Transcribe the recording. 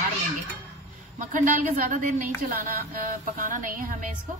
लेंगे। मक्खन डाल के ज्यादा देर नहीं चलाना, पकाना नहीं है हमें इसको।